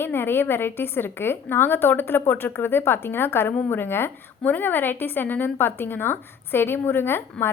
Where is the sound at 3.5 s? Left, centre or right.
Left.